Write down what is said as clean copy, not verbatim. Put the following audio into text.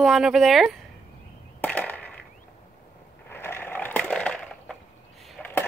On over there.